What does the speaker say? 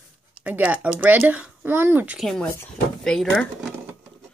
I got a red one, which came with Vader.